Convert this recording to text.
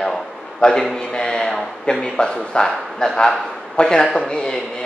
เรายังมีแมวยังมีปศุสัตว์นะครับ เพราะฉะนั้นตรงนี้เองเนี่ย